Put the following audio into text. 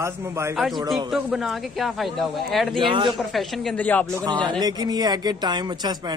Mobile का थोड़ा TikTok बना के क्या फायदा हुआ है? Eight the and जो प्रोफेशन के अंदर ही आप लोगों ने जाना है। लेकिन ये है कि टाइम अच्छा स्पेंड।